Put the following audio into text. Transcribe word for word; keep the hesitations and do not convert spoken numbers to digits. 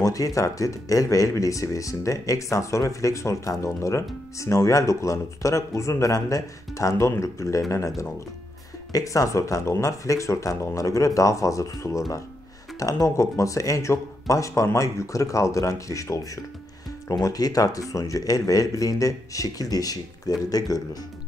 Romatoid artrit el ve el bileği seviyesinde ekstansör ve fleksör tendonların sinovyal dokularını tutarak uzun dönemde tendon rüptürlerine neden olur. Ekstansör tendonlar fleksör tendonlara göre daha fazla tutulurlar. Tendon kopması en çok baş parmağı yukarı kaldıran kirişte oluşur. Romatoid artrit sonucu el ve el bileğinde şekil değişiklikleri de görülür.